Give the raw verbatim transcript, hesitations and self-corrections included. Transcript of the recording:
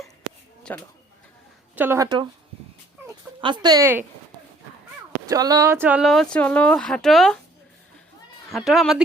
চলো চলো, হাঁটো আস্তে, চলো চলো চলো, হাঁটো হাঁটো আমার।